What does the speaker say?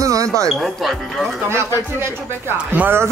Não, hein, pai? Ô, pai, obrigado. Nossa, tá muito ketchup aqui, ó. Maior.